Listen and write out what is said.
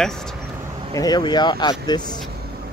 And here we are at this